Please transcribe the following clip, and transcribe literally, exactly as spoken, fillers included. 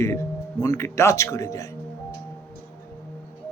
মনকে টাচ করে যায়।